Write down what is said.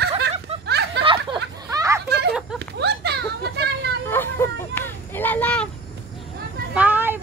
Ilan na? 5.